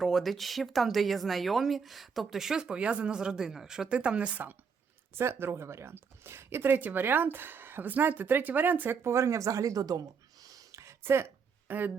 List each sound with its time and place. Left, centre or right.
0.0 s speech: centre
5.1 s speech: right
10.4 s a sound: right